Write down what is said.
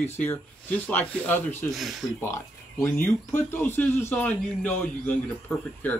Here, just like the other scissors we bought. When you put those scissors on, you know you're going to get a perfect haircut.